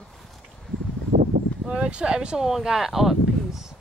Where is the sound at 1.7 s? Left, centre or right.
Right.